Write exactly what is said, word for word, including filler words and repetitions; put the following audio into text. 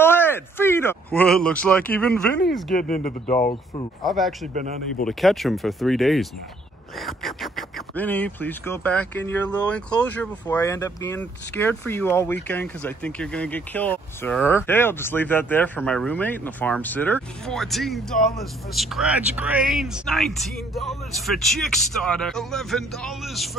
Go ahead, feed him. Well, it looks like even Vinny's getting into the dog food. I've actually been unable to catch him for three days now. Vinny, please go back in your little enclosure before I end up being scared for you all weekend because I think you're gonna get killed. Sir. Okay, I'll just leave that there for my roommate and the farm sitter. fourteen dollars for scratch grains, nineteen dollars for chick starter, eleven dollars for